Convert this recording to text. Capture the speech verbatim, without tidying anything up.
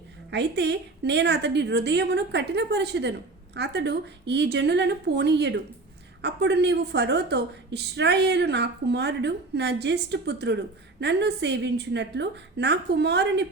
అయితే నేను అతడి హృదయమును కఠినపరచెదను, అతడు ఈ జనులను పోనీయడు. అప్పుడు నీవు ఫరోతో, ఇశ్రాయేలు నా కుమారుడు, నా జ్యేష్ఠపుత్రుడు, నన్ను సేవించునట్లు నా కుమారుని.